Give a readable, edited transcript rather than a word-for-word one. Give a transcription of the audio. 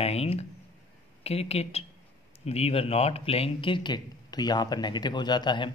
Playing cricket, we were not playing cricket, तो यहाँ पर नेगेटिव हो जाता है।